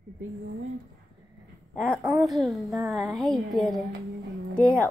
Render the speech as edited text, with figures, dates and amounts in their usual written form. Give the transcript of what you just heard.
You think you're gonna win? I also not. I hate building. Yeah, you're gonna win.